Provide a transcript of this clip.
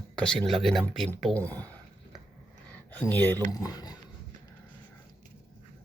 Kasing laki ng pimpong. Ang yelo.